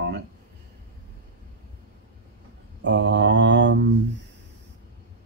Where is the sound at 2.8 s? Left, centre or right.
Right.